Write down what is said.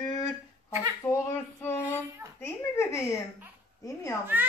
Hasta olursun. Değil mi bebeğim? Değil mi yavrum?